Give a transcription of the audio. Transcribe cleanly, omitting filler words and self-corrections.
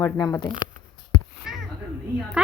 निवडण्यामध्ये.